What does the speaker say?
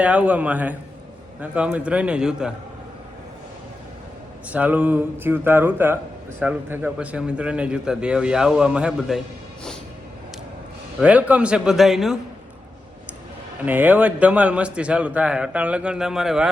આવવામાં હે, નકર અમે ત્રણે જ હતા. ચાલુ થયું તાર હતા, ચાલુ થયા પછી અમે ત્રણે જ હતા. દેવ આવવામાં હે બધાય. Welcome છે બધાયનું અને એવ જ ધમાલ મસ્તી ચાલુ થાય. અટાણ લગન તમારે વાર.